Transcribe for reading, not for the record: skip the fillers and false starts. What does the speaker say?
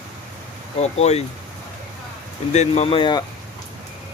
Okoy. And then mamaya.